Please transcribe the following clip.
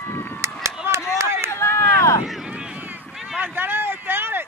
Come on, boys. Come on, Gunner, stay on it.